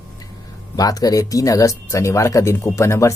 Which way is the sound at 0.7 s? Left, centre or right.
Left.